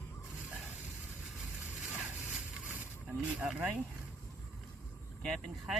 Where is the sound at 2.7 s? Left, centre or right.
Centre.